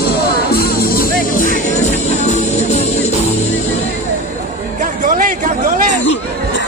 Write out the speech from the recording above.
Gang Jole, Gang Jole.